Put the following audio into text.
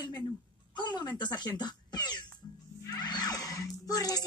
El menú. Un momento, sargento. Por las